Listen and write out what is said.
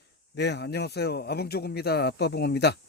네, 안녕하세요. 아봉조구입니다. 아빠봉입니다.